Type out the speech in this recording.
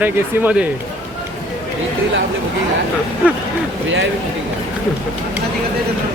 एसीमध्ये. एंट्रीला आपले बुकिंग आहे, VIP booking आहे.